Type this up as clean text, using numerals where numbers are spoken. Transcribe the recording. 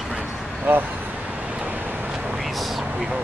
Oh. Peace, we hope.